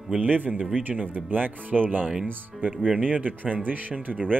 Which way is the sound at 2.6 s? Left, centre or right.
Right.